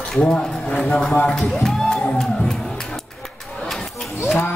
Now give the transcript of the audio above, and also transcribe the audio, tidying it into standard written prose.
What a dramatic ending.